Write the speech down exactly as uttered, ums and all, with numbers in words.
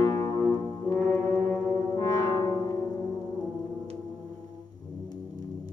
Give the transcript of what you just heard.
(no speech)